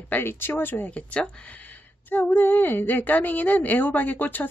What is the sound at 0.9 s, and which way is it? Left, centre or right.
Speech, centre.